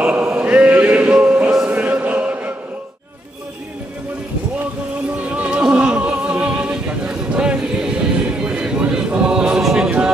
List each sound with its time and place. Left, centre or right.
0.0 s choir: centre
5.4 s opera: centre
8.5 s chant: centre
9.6 s a capella: centre
9.8 s a capella: centre